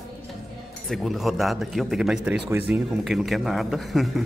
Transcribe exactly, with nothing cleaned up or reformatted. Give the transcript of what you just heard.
Segunda rodada aqui, eu peguei mais três coisinhas, como quem não quer nada.